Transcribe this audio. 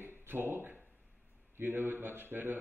Talk. You know it much better.